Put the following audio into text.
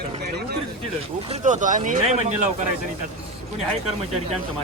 उकरीत तिथं. उकरीत होतो आम्ही. नाही म्हणजे निलाव करायचं नाही त्यात. कोणी आहे कर्मचारी त्यांचं.